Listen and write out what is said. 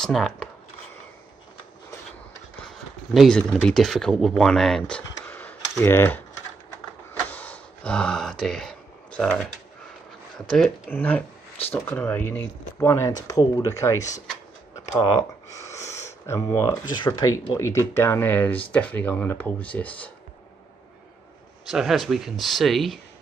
Snap. These are going to be difficult with one hand. Yeah. Ah, dear. So, I do it? No, it's not going to work. You need one hand to pull the case apart. And what? Just repeat what you did down there. Is definitely I'm going to pause this. So as we can see,